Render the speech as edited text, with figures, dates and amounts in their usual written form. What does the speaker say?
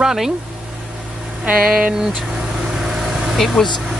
Running, and it was